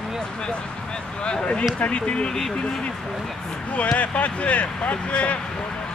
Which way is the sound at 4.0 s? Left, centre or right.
Left.